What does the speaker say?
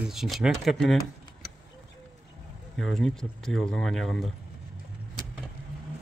Üçünji mekdep mine. Görünip turupdy ýolduň an ýagynda.